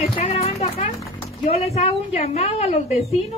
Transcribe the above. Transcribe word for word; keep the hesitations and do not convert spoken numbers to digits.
Está grabando acá, yo les hago un llamado a los vecinos.